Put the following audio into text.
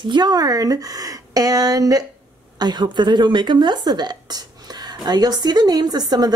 Yarn, and I hope that I don't make a mess of it. You'll see the names of some of